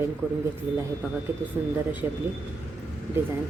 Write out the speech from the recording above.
करून घेतलेलं आहे. बघा किती सुंदर अशी आपली डिझाईन.